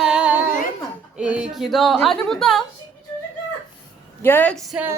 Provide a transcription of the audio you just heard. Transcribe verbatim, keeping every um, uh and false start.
İyi ki doğ. Hadi bunu da al. Göksel.